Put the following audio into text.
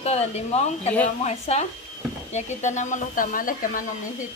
De limón que le vamos a echar. Y aquí tenemos los tamales que mano.